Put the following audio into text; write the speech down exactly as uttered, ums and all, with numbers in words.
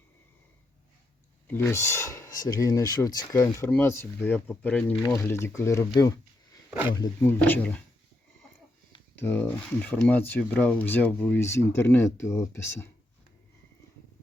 Плюс Сергій знайшов цікаву інформацію, бо я в попередньому огляді, коли робив огляд мульчера, то інформацію брав, взяв був із інтернету опису.